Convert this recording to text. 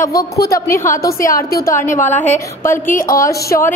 वो खुद अपने हाथों से आरती उतारने वाला है पलकी और शौर्य।